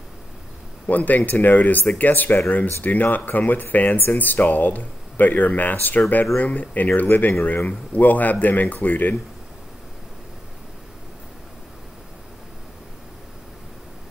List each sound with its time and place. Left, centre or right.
0.8 s speech: left